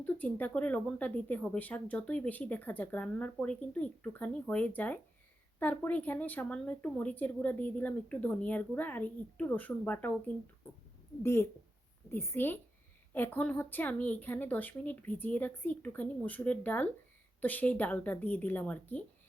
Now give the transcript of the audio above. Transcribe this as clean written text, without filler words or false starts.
কিন্তু চিন্তা করে লবণটা দিতে হবে, শাক যতই বেশি দেখা যাক রান্নার পরে কিন্তু একটুখানি হয়ে যায়। তারপরে এখানে সামান্য একটু মরিচের গুঁড়া দিয়ে দিলাম, একটু ধনিয়ার গুঁড়া আর একটু রসুন বাটাও কিন্তু দিয়ে দিছি। এখন হচ্ছে আমি এইখানে 10 মিনিট ভিজিয়ে রাখছি একটুখানি মসুরের ডাল, তো সেই ডালটা দিয়ে দিলাম আর কি।